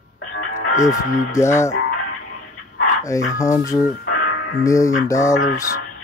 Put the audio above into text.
If you got $100 million.